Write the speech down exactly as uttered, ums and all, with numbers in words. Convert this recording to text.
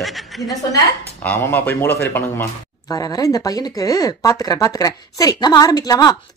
என்ன சொன்ன? ஆமாம்மா, போய் மூளை ஃபெரி பண்ணுங்கம்மா. வர வர இந்த பையனுக்கு பாத்துக்கிறேன் பாத்துக்கிறேன். சரி, நம்ம ஆரம்பிக்கலாமா?